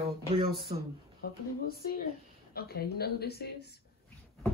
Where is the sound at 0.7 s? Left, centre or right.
Centre.